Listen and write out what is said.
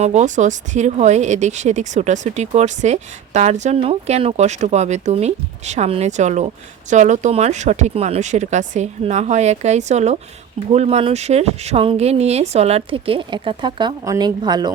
মগজ অস্থির হয়ে এদিক সেদিক ছোটাছুটি করছে, তার জন্য কেন কষ্ট পাবে তুমি? সামনে চলো, চলো তোমার সঠিক মানুষের কাছে, না হয় একাই চলো। ভুল মানুষের সঙ্গে নিয়ে চলার থেকে একা থাকা অনেক ভালো।